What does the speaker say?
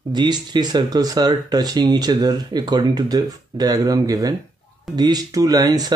These three circles are touching each other according to the diagram given. These two lines